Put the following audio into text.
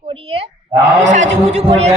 করিয়ে সাজুগুজু করিয়ে।